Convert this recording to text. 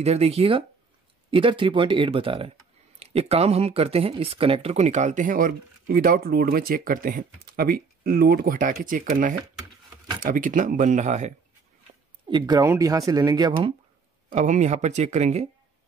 इधर देखिएगा, इधर 3.8 बता रहा है। एक काम हम करते हैं, इस कनेक्टर को निकालते हैं और विदाउट लोड में चेक करते हैं। अभी लोड को हटा के चेक करना है अभी कितना बन रहा है। एक ग्राउंड यहाँ से ले लेंगे। अब हम यहाँ पर चेक करेंगे।